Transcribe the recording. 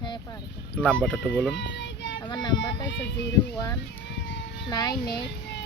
হ্যাঁ, পারবো। নাম্বারটা একটু বলুন। আমার নাম্বারটা হচ্ছে 0198।